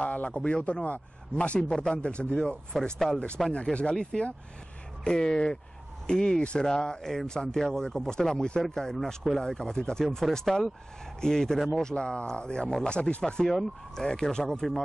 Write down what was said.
A la comunidad autónoma más importante en el sentido forestal de España, que es Galicia, y será en Santiago de Compostela, muy cerca, en una escuela de capacitación forestal, y tenemos la satisfacción que nos ha confirmado.